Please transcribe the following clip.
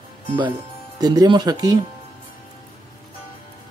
Vale, tendríamos aquí.